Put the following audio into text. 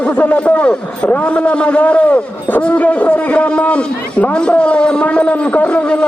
ఆశీస్సులతో రాములమ్మ గారు, సుంకేశ్వరి గ్రామం, మంత్రాలయం మండలం, కర్నూలు జిల్లా.